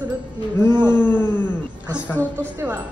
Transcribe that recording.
るっていうのも発想としては。